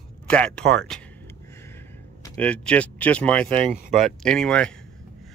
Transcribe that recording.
That part. It's just my thing, but anyway.